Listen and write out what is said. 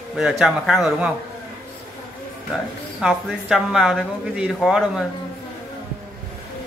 Bây giờ chăm mà khác rồi đúng không? Đấy, học thì chăm vào thì có cái gì khó đâu mà.